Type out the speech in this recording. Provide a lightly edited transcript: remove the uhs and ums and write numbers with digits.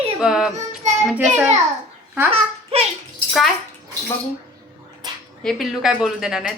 म्हणजे असं, हां काय बघू, हे पिल्लू काय बोलू देणार नाही.